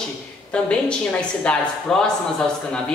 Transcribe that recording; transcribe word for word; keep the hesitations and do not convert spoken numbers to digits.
Também tinha nas cidades próximas aos canaviais.